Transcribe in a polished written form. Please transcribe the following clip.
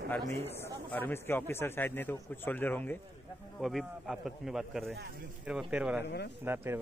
Army के officer शायद, नहीं तो कुछ सोल्जर होंगे, वो अभी आपस में बात कर रहे हैं। पेर।